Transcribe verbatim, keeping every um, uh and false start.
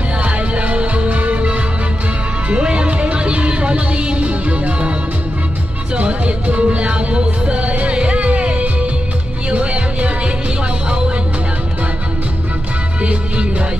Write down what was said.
Dài lâu. Yêu em đến khi con tim rung động, cho thiên thu là một giây. Yêu em đến khi con âu làm mặt, đến khi loài.